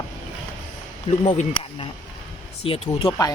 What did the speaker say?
ลูกโม่วินกันนะ CO2 ทั่วไป